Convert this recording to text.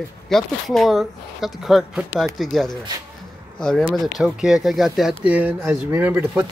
Got the floor, got the cart put back together. Remember the toe kick, I got that in. I remember to put